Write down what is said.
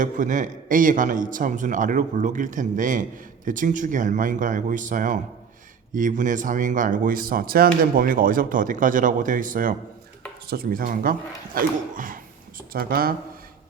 F는 A에 관한 2차 함수는 아래로 볼록일 텐데 대칭축이 얼마인 걸 알고 있어요? 2분의 3인 걸 알고 있어. 제한된 범위가 어디서부터 어디까지라고 되어 있어요? 숫자 좀 이상한가? 아이고, 숫자가.